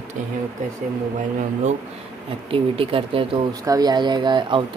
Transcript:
हैं, कैसे मोबाइल में हम लोग एक्टिविटी करते हैं, तो उसका भी आ जाएगा। अवतार।